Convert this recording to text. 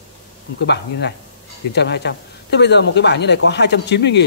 Một cái bảng như thế này, từ 100 đến 200. Thế bây giờ một cái bảng như này có 290.000.